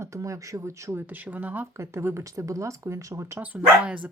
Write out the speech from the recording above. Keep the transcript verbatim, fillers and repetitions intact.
Тому якщо ви чуєте, що вона гавкає, то вибачте, будь ласка, іншого часу немає.